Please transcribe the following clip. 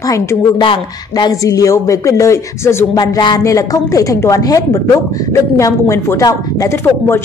Hành Trung ương Đảng đang di liếu về quyền lợi do Dung bàn ra nên là không thể thanh toán hết một lúc, được nhóm của Nguyễn Phú Trọng đã thuyết phục một.